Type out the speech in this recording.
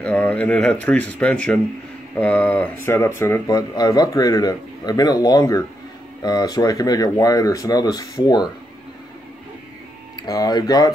And it had three suspension setups in it, but I've upgraded it. I've made it longer so I can make it wider. So now there's four. I've got